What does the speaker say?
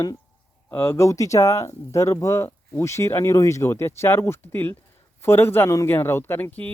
गवती चहा, दर्भ, उशीर आणि रोहिश गवत या चार गोष्टीतील फरक जाणून घेणार आहोत, कारण की.